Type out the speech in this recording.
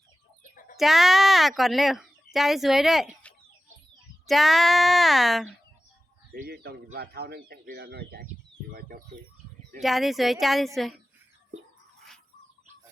จ้าก่อนเร็ว จ้าสวยด้วย จ้า เดี๋ยวต้องว่าเท่านั้นใจเวลาน้อยใจ อยู่ว่าเจ้าคุย จ้าที่สวย จ้าที่สวย